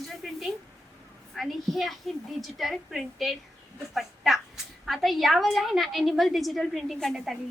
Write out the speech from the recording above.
Digital printing आणि हे आहे डिजिटल प्रिंटेड दुपट्टा. आता यावर आहे ना animal digital printing करण्यात आलेली.